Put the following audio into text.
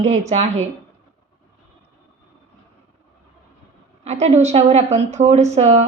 घ्यायचं आहे. आता डोशावर आपण थोडंसं